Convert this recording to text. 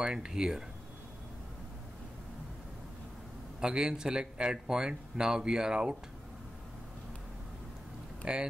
Point here. Again select add point. Now we are out, and